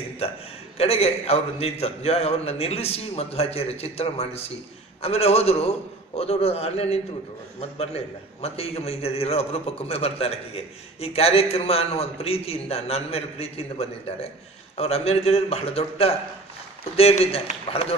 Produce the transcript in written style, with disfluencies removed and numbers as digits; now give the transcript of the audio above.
ಅಂತ ಕಡೆಗೆ ಅವರು ನಿಂತದ್ದು. ಇವಾಗ ಅವ್ರನ್ನ ನಿಲ್ಲಿಸಿ ಮಧ್ವಾಚಾರ್ಯ ಚಿತ್ರ ಮಾಡಿಸಿ ಆಮೇಲೆ ಹೋದರು ಅಲ್ಲೇ ನಿಂತುಬಿಟ್ರು, ಮತ್ತೆ ಬರಲೇ ಇಲ್ಲ. ಮತ್ತು ಈಗ ಎಲ್ಲ ಅಪರೂಪಕ್ಕೊಮ್ಮೆ ಬರ್ತಾರೆ. ಹೀಗೆ ಈ ಕಾರ್ಯಕ್ರಮ ಅನ್ನೋ ಒಂದು ಪ್ರೀತಿಯಿಂದ, ನನ್ನ ಮೇಲೆ ಪ್ರೀತಿಯಿಂದ ಬಂದಿದ್ದಾರೆ. ಅವರು ಅಮೇರಿಕದಲ್ಲಿ ಬಹಳ ದೊಡ್ಡ ಹುದ್ದೆಯಲ್ಲಿದ್ದಾರೆ, ಬಹಳ ದೊಡ್ಡ.